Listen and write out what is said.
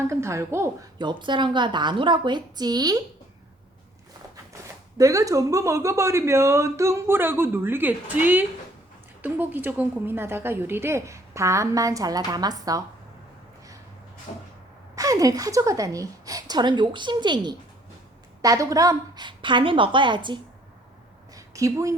만큼 덜고 옆 사람과 나누라고 했지. 내가 전부 먹어버리면 뚱보라고 놀리겠지? 뚱보귀족은 고민하다가 요리를 반만 잘라 담았어. 반을 가져가다니 저런 욕심쟁이. 나도 그럼 반을 먹어야지. 귀부인.